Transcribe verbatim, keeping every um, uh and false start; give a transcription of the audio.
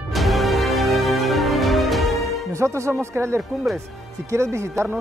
Nosotros somos Chrysler Cumbres. Si quieres visitarnos,